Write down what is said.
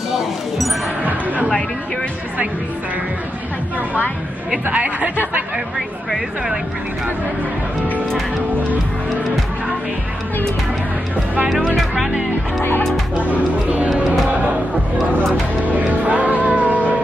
The lighting here is just like so... It's like you're white. It's either just like overexposed or like really dark. But I don't want to run it.